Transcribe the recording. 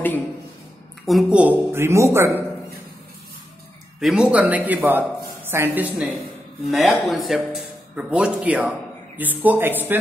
उनको रिमूव करने के बाद साइंटिस्ट ने नया कॉन्सेप्ट प्रपोज किया जिसको एक्सप्लेन।